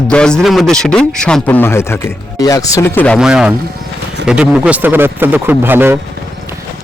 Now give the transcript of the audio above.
10 দিনের মধ্যে সেটি সম্পূর্ণ হয়ে থাকে। এই একশ্লোকী রামায়ণ এটি মুখস্থ করা অত্যন্ত খুব ভালো।